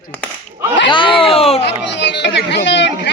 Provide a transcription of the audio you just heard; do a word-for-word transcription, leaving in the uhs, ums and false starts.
Out.